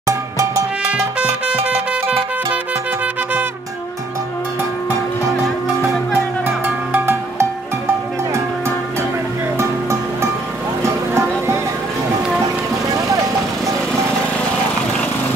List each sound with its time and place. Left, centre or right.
0.0 s music: right
6.4 s music: right
9.6 s music: right